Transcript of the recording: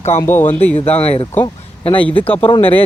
Combo வந்து இதுதாங்க இருக்கும். ஏன்னா இதுக்கப்புறம் நிறைய.